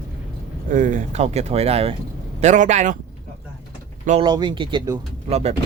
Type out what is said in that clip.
เออ เข้าเกียร์ถอยได้เว้ย แต่รอบได้เนาะ รอบได้ ลองวิ่งเกียร์ 7ดู รอบแบบ